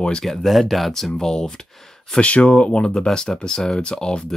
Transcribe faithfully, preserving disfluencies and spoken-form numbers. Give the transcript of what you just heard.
Boys get their dads involved. For sure, one of the best episodes of the